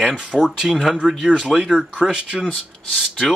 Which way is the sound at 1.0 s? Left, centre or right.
Centre.